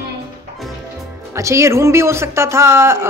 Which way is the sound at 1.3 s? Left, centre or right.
Centre.